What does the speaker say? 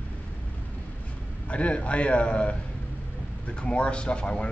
The Kimura stuff I wanted.